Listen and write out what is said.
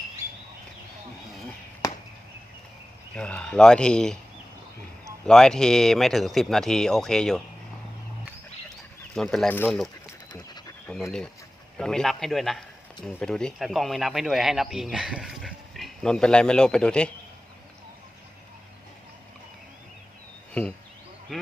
100 ที 100 ทีไม่ถึง10 นาที โอเคอยู่ นนท์เป็นไรไม่รู้ลูกนนท์นี่ไปดูดิ เราไม่นับให้ด้วยนะ ไปดูดิ แต่กล้องไม่นับให้ด้วยให้นับเอง นนท์เป็นไรไม่รู้ไปดูดิ